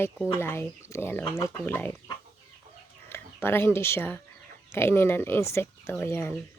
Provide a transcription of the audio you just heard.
Kulay. Ayan o, may kulay. Para hindi siya kainin ng insekto. Ayan.